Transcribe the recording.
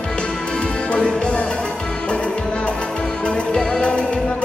Colegiala, colegiala, colegiala linda.